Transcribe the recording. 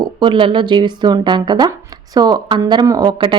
ఊర్లలో జీవిస్తూ ఉంటాం కదా. సో అందరం ఒక్కటై.